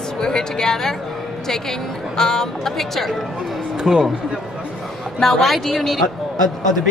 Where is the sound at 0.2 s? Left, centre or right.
Centre.